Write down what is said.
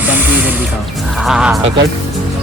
चमकी इधर दिखाओ. पकड़.